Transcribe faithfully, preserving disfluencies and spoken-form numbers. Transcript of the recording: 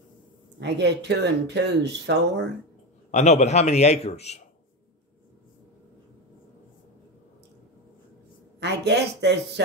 I guess two and two's four. I know, but how many acres? I guess that's.